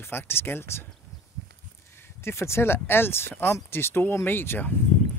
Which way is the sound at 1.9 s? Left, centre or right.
Left.